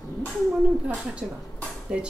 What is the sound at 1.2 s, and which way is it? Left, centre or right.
Cutlery, centre.